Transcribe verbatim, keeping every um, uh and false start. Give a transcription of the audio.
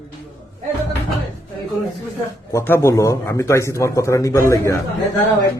কথা বলো, আমি তো আইছি তোমার কথাটা নিবার লাগিয়া।